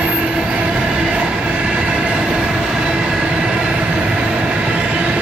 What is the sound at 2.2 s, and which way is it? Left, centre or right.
Train, centre.